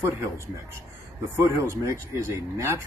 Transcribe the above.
Foothills Mix. The Foothills Mix is a natural.